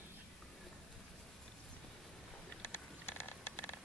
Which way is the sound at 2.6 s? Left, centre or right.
Left.